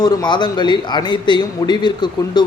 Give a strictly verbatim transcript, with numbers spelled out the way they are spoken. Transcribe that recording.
மாதங்களில் அனைத்தையும் முடிவிற்கு கொண்டு.